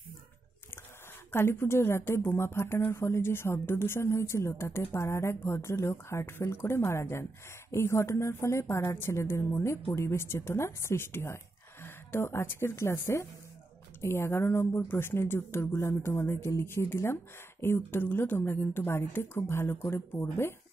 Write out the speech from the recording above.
কালীপুজোর রাতে বোমা ফাটানোর ফলে যে শব্দ দূষণ হয়েছিল তাতে পাড়ার এক ভদ্রলোক হার্টফেল করে মারা যান। এই ঘটনার ফলে পাড়ার ছেলেদের মনে পরিবেশ চেতনার সৃষ্টি হয়। তো আজকের ক্লাসে এই 11 নম্বর প্রশ্নের যে উত্তরগুলো আমি তোমাদেরকে লিখিয়ে দিলাম, এই উত্তরগুলো তোমরা কিন্তু বাড়িতে খুব ভালো করে পড়বে।